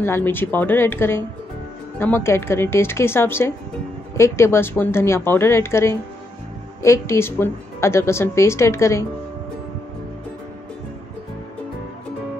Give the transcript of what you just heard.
लाल मिर्ची powder add करें। नमक ऐड करें टेस्ट के हिसाब से। 1 टेबलस्पून धनिया पाउडर ऐड करें। 1 टीस्पून अदरक लहसुन पेस्ट ऐड करें।